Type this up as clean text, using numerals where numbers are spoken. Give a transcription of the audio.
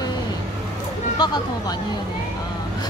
오빠가 더 많이 해야 되니까.